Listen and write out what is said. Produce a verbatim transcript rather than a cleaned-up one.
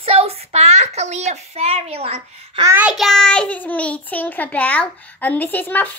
So sparkly at Fairyland. Hi guys, it's me, Tinkerbell, and this is my